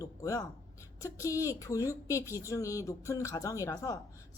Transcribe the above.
높고요. 특히 교육비 비중이 높은 가정이라서.